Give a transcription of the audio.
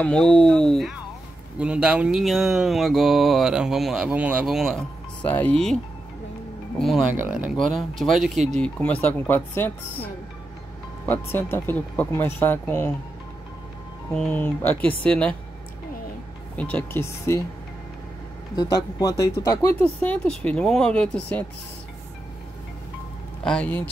Amor. Vou não dar um ninhão agora. Vamos lá, vamos lá, vamos lá. Sair. Vamos lá, galera. Agora a gente vai de quê? De começar com 400? É. 400, tá, filho? Pra começar com aquecer, né? É. Pra gente aquecer. Tu tá com quanto aí? Tu tá com 800, filho. Vamos lá de 800. Aí a gente